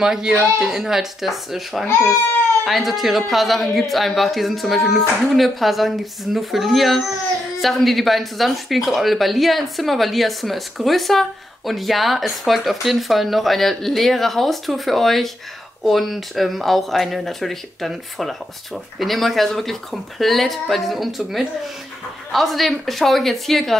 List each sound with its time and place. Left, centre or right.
0.0 s speech: centre
1.9 s speech: left
2.6 s speech: centre